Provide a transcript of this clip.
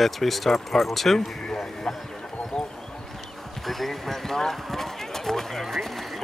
Three-star part 2.